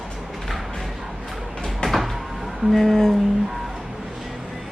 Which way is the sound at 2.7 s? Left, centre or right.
Centre.